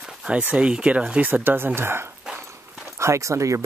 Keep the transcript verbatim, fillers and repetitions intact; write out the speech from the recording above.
I say you get at least a dozen hikes under your belt.